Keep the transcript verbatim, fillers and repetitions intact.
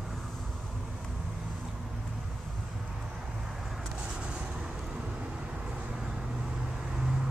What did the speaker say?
(no speech)